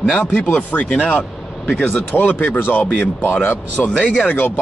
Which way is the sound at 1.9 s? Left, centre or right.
Left.